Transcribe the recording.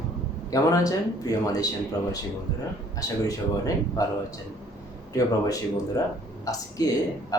কেমন আছেন প্রিয় মালয়েশিয়ান প্রবাসী বন্ধুরা? আশা করি সবাই অনেক ভালো আছেন। প্রিয় প্রবাসী বন্ধুরা, আজকে